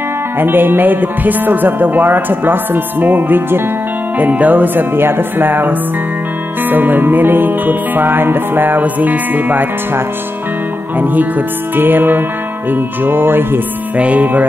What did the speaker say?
And they made the pistils of the Waratah blossoms more rigid than those of the other flowers, so Mimili could find the flowers easily by touch, and he could still enjoy his favorite.